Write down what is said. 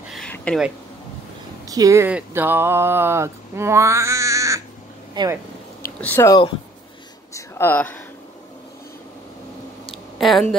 Anyway, cute dog. Anyway, so, and